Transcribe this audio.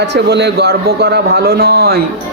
আছে বলে গর্ব করা ভালো নয়।